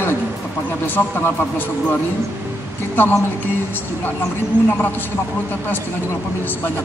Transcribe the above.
Lagi, tepatnya besok tanggal 14 Februari, kita memiliki sejumlah 6.650 TPS dengan jumlah pemilih sebanyak